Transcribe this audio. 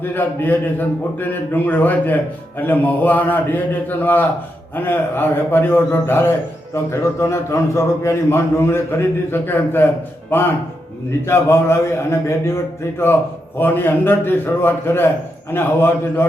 Dehydration પૂરતીની જ ડુંગળી હોય છે. એટલે મહુવાના ડિહાઇડ્રેશનવાળા અને આ વેપારીઓ જો ધારે તો ખેડૂતોને 300 રૂપિયાની મણ ડુંગળી ખરીદી શકે એમ છે, પણ નીચા ભાવ લાવી અને 2 દિવસથી તો 100ની અંદરથી શરૂઆત કરે અને 1.25થી 1.5.